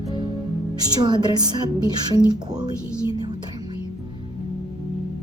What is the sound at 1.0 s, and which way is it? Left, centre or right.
Speech, centre.